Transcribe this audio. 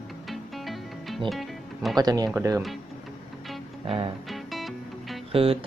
นี่มันก็จะเนียนกว่าเดิม คือ